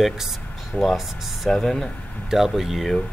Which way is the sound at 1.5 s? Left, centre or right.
Centre.